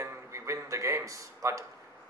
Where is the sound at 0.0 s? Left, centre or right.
Right.